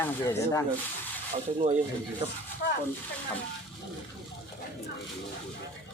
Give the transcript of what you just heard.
สิได้เดินทาง เอาจักหน่วยอยู่ ครับ